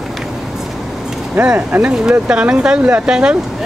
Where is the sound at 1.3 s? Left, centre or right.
Right.